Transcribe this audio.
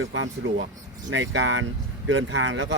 ความสะดวกในการเดินทางแล้วก็